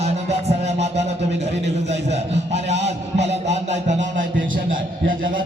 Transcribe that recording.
आनंदात सगळ्या मातांना तुम्ही घरी निघून जायचं. आणि आज मला ताण नाही, तणाव नाही, टेन्शन नाही या जगात.